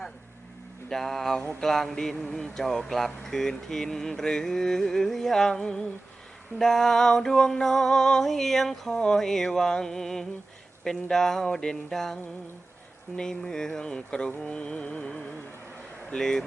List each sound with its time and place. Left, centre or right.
0.9 s speech: centre